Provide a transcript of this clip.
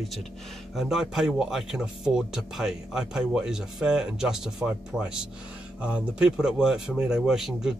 And I pay what I can afford to pay. I pay what is a fair and justified price. The people that work for me, they work in good